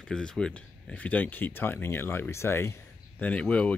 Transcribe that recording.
Because it's wood. If you don't keep tightening it like we say, then it will